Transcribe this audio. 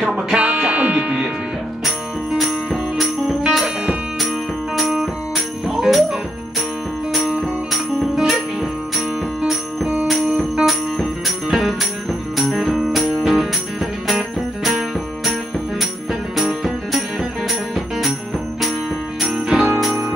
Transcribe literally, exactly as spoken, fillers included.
Come a cow, cow, yippee, yippee, yeah. Yeah. Oh. Yippee.